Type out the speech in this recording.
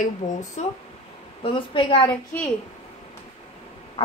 O bolso. Vamos pegar aqui.